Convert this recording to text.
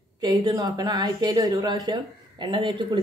ചെയ്ത് നോക്കണം. ആഴ്ചയിൽ ഒരു പ്രാവശ്യം എണ്ണ തേച്ച്.